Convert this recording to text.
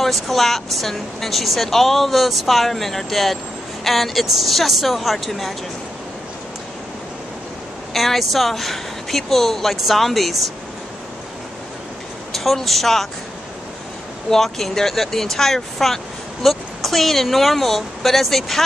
Collapse, and she said, all those firemen are dead. And it's just so hard to imagine. And I saw people like zombies, total shock, walking. The entire front looked clean and normal, but as they